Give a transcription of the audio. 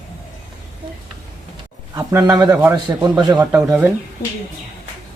আপনার নামে তো ঘর আসছে, কোন পাশে ঘরটা উঠাবেন?